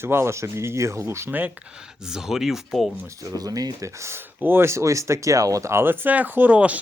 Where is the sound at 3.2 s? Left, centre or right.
Right.